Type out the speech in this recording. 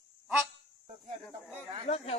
พัก เลิกแถว